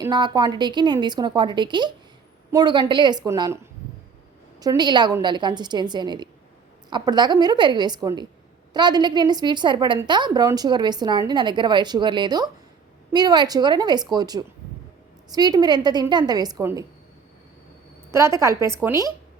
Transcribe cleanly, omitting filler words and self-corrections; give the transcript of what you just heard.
నా క్వాంటిటీకి, నేను తీసుకున్న క్వాంటిటీకి 3 గంటలే వేసుకున్నాను. చూడండి, ఇలాగ ఉండాలి కన్సిస్టెన్సీ అనేది. అప్పటిదాకా మీరు పెరుగు వేసుకోండి. తర్వాత దీంట్లోకి నేను స్వీట్ సరిపడంత బ్రౌన్ షుగర్ వేస్తున్నాను అండి. నా దగ్గర వైట్ షుగర్ లేదు, మీరు వైట్ షుగర్ అయినా వేసుకోవచ్చు. స్వీట్ మీరు ఎంత తింటే అంత వేసుకోండి. తర్వాత కలిపేసుకొని.